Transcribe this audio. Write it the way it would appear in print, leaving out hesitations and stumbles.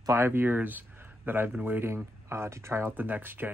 5 years that I've been waiting to try out the NexJen.